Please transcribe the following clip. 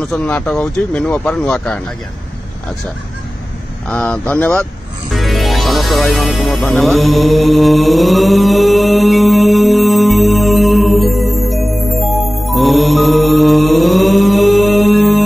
ନାଟକ ହେଉଛି ମିନୁ ଅପାର ନୂଆ କାହାଣୀ। ଆଜ୍ଞା। ଆଚ୍ଛା, ଧନ୍ୟବାଦ ସମସ୍ତ ଭାଇମାନଙ୍କୁ ମୋର ଧନ୍ୟବାଦ।